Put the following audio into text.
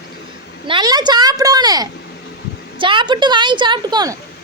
நல்லா சாப்பிடணும், சாப்பிட்டு வாங்கி சாப்பிட்டுக்கோணும்.